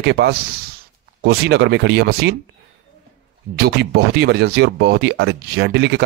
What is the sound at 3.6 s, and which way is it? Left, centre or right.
Speech, right.